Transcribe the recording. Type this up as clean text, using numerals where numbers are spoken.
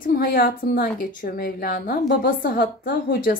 Hayatından geçiyor Mevlana. Babası hatta hocası.